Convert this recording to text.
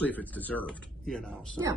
If it's deserved, you know. So. Yeah.